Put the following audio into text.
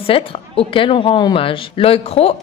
Ancêtre auquel on rend hommage. Loi Kro.